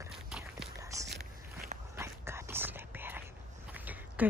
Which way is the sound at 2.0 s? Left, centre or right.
Centre.